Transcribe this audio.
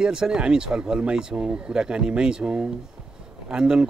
हामी छलफलमै छौँ, कुराकानीमै छौँ। आन्दोलन।